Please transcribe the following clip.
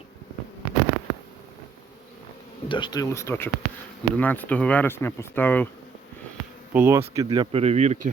Де ж той листочок? 11 вересня поставив полоски для перевірки.